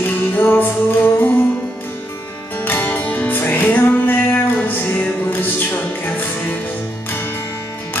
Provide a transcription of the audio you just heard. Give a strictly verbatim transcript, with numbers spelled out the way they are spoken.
Off the road. For him there was it was truck I fixed.